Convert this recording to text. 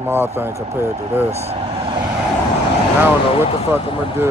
Small thing compared to this. And I don't know what the fuck I'm gonna do.